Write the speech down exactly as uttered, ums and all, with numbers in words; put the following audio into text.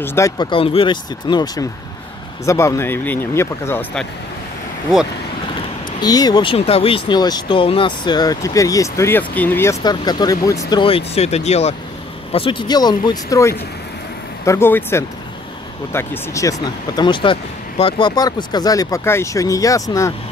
Ждать, пока он вырастет. Ну, в общем, забавное явление. Мне показалось так. Вот. И, в общем-то, выяснилось, что у нас теперь есть турецкий инвестор, который будет строить все это дело. По сути дела, он будет строить торговый центр. Вот так, если честно. Потому что по аквапарку сказали, пока еще не ясно.